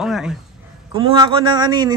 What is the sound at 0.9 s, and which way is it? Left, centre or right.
Speech, centre.